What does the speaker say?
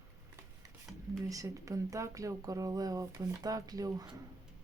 10 пентаклів, королева пентаклів.